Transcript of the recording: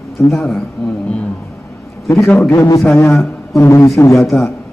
Tentara. Jadi kalau dia misalnya membeli senjata.